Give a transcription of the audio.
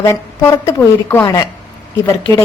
അവൻ പുറത്തു പോയിരിക്കുവാണ്. ഇവർക്കിടയിൽ.